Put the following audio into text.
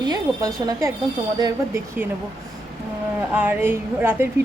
গোপাল সোনাকে একদম তোমাদের একবার দেখিয়ে নেবো। আর এই রাতের।